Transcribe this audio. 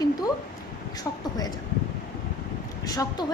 কিন্তু শক্ত হয়ে যাবে, শক্ত হয়ে।